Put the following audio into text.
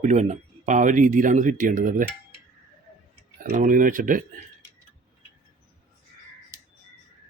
വരണം. അപ്പോൾ ആ ഒരു രീതിയിലാണ് ഫിറ്റ് ചെയ്യേണ്ടത്. അല്ലേ? നമ്മളിങ്ങനെ വെച്ചിട്ട്.